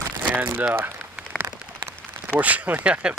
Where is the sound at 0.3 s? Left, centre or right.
Right.